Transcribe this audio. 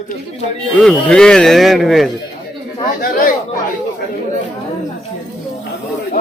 ঢুকে গেছে, এখানে ঢুকে গেছে।